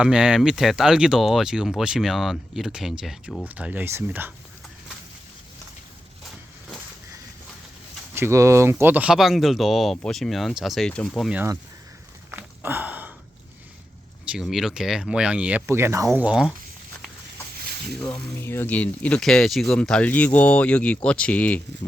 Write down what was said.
그다음에 밑에 딸기도 지금 보시면 이렇게 이제 쭉 달려 있습니다. 지금 꽃 화방들도 보시면 자세히 좀 보면 지금 이렇게 모양이 예쁘게 나오고, 지금 여기 이렇게 지금 달리고 여기 꽃이